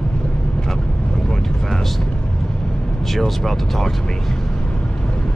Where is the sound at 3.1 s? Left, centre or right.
Centre.